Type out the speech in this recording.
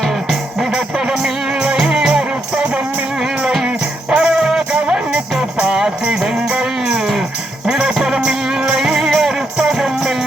விதைப்பதும் இல்லை அறுப்பதும் இல்லை, பரவ கவனித்து பார்த்திடுங்கள். விதைப்பதும் இல்லை அறுப்பதும்.